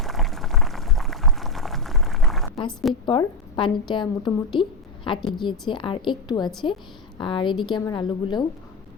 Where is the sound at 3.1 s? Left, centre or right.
Centre.